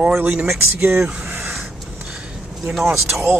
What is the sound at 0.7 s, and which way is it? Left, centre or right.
Speech, right.